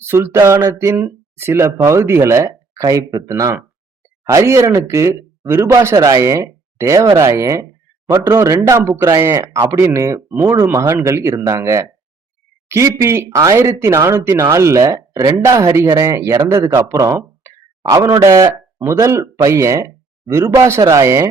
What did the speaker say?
சுல்தானத்தின் சில பகுதிகளை கைப்பற்றினான். ஹரிஹரனுக்கு விருபாஷராயன், தேவராயன் மற்றும் ரெண்டாம் புக்கராயன் அப்படின்னு 3 மகன்கள் இருந்தாங்க. கிபி 1404ல ரெண்டாம் ஹரிஹரன் இறந்ததுக்கு அப்புறம் அவனோட முதல் பையன் விருபாஷராயன்.